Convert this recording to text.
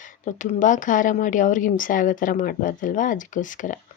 ನಾವು ತುಂಬ ಖಾರ ಮಾಡಿ ಅವ್ರಿಗೆ ಹಿಂಸೆ ಆಗೋ ಥರ ಮಾಡಬಾರ್ದಲ್ವ, ಅದಕ್ಕೋಸ್ಕರ.